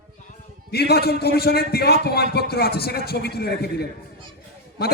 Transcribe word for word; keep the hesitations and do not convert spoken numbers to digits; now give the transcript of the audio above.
নির্বাচন কমিশনের দেওয়া প্রমাণপত্র আছে, সেটা ছবি তুলে রেখে দিলেন।